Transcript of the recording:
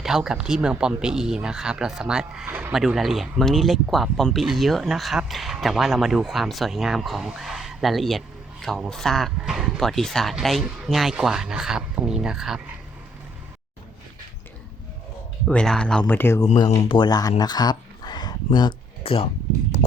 เท่ากับที่เมืองปอมเปอีนะครับ เราสามารถมาดูรายละเอียด เมืองนี้เล็กกว่าปอมเปอีเยอะนะครับ แต่ว่าเรามาดูความสวยงามของรายละเอียดของซากประวัติศาสตร์ได้ง่ายกว่านะครับ ตรงนี้นะครับ เวลาเรามาดูเมืองโบราณนะครับ เมื่อเกือบ